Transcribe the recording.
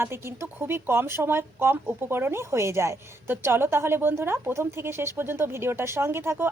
কিন্তু খুবই কম সময় কম উপকরণে হয়ে যায়। তো চলো তাহলে বন্ধুরা, প্রথম থেকে শেষ পর্যন্ত ভিডিওটার সঙ্গে থাকো।